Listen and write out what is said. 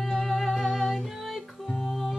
Nơi.